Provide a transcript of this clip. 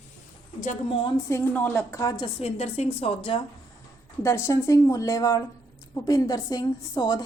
Jagmohan Singh Naulakha, Jaswinder Singh Soja, Darshan Singh Mullewal, Bhupinder Singh Saud.